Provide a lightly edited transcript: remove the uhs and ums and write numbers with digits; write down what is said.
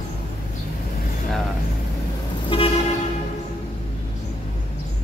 Rồi.